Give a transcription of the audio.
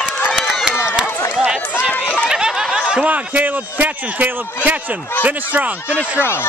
That's Jimmy. Come on, Caleb. Catch him, Caleb. Catch him. Finish strong. Finish strong.